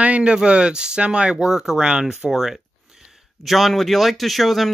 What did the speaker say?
Kind of a semi-workaround for it. John, would you like to show them